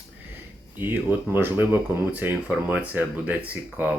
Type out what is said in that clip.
І от, можливо, кому ця інформація буде цікава.